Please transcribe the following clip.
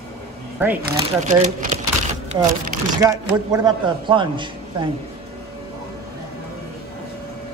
Great, man. He's got the, he's got, what about the plunge thing?